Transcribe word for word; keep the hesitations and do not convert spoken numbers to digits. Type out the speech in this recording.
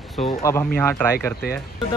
सो, अब हम यहाँ ट्राई करते हैं।